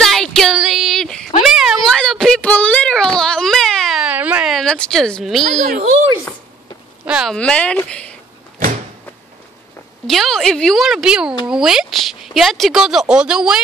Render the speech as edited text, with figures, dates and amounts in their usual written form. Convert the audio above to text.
Recycling. Man, why do people litter a lot? Man, that's just mean. I got a horse. Oh, man. Yo, if you want to be a witch, you have to go the other way.